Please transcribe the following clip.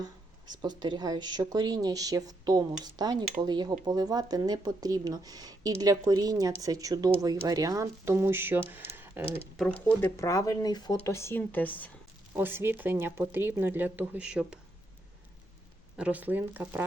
Спостерігаю, що коріння ще в тому стані, коли його поливати не потрібно. І для коріння це чудовий варіант, тому що проходить правильний фотосинтез. Освітлення потрібно для того, щоб рослинка